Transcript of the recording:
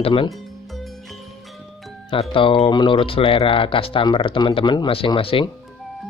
Teman-teman, atau menurut selera customer teman-teman masing-masing.